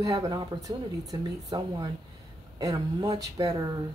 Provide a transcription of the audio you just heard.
Have an opportunity to meet someone in a much better